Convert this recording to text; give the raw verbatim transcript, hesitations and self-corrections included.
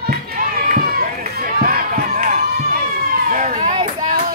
Way to sit back on that. Very nice.